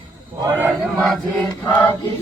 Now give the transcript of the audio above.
পরাণ মাঝে থাকি।